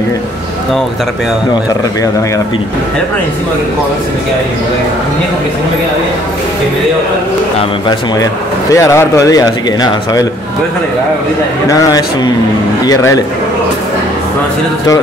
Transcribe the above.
No, que está re pegado. No, está re pegado, te van a quedar piña. Ahí por encima que a ver si me queda bien, porque me dijo que si no me queda bien, que me dé otra. Ah, me parece muy bien. Te voy a grabar todo el día, así que nada, sabelo. ¿Puedes dejar de grabar, gordita? No, no, es un IRL. No, si no.